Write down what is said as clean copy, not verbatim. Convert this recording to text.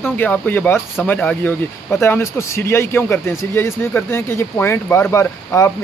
हूँ कि आपको ये बात समझ आ गई होगी। पता है हम इसको CDI क्यों करते हैं? CDI इसलिए करते हैं कि ये पॉइंट बार बार आप।